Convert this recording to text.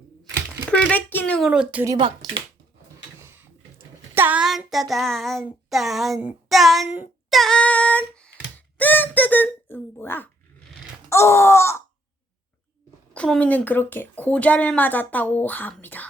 풀백 기능으로 들이받기. 딴 따단 딴 딴 딴 뜬뜨든. 응, 뭐야? 어! 쿠로미는 그렇게 고자를 맞았다고 합니다.